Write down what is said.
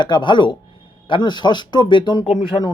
রাখা ভালো, কারণ ষষ্ঠ বেতন কমিশন।